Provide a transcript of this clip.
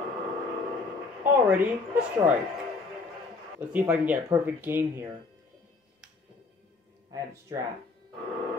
Already a strike. Let's see if I can get a perfect game here. I have a strat.